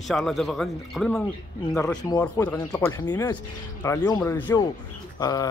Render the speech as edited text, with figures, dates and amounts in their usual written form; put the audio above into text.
شاء الله دابا غادي قبل ما نرشموها الخوت غادي نطلقوا الحميمات. راه اليوم راه الجو.